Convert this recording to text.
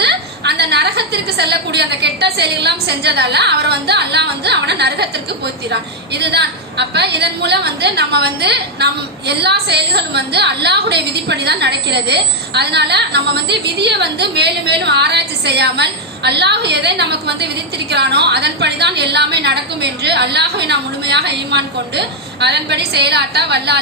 அந்த நரகத்திற்கு செல்லக்கூடிய அந்த கெட்ட செயல்களெல்லாம் செஞ்சதால அவர் வந்து அல்லாஹ் வந்து அவனை நரகத்திற்கு போத்திரான். இதுதான். அப்ப இதன் மூலம் வந்து நம்ம வந்து நம் எல்லா செயல்களும் வந்து அல்லாஹுடைய விதிப்படி தான் நடக்கிறது. அதனால நம்ம வந்து விதியை வந்து மேலும் மேலும் ஆராய்ச்சி செய்யாமல் அல்லாஹ் எதை நமக்கு வந்து விதித்திருக்கிறானோ அதன்படிதான் எல்லாமே நடக்கும் என்று அல்லாஹுவை நாம் முழுமையாக ஈமான் கொண்டு அதன்படி செயலாட்ட வல்ல.